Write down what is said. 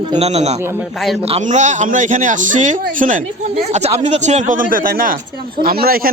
না না না, আমরা এখানে আসছি, শুনেন। আচ্ছা, আপনি তো ছিলেন প্রথম থেকে, তাই না? আমরা এখানে।